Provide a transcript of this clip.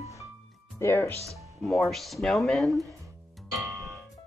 There's more snowmen.